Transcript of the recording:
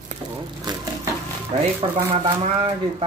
Oke. Baik, pertama-tama kita